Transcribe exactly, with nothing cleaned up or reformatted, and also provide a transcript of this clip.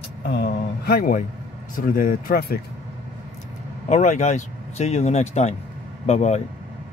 uh, highway through the traffic. All right, guys, see you the next time. Bye bye.